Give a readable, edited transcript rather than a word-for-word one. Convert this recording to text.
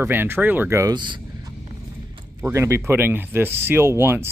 Caravan trailer goes, we're going to be putting this Seal Once